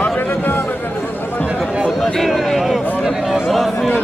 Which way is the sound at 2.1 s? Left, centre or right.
Centre.